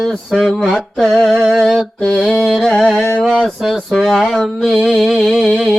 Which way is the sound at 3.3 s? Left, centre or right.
Centre.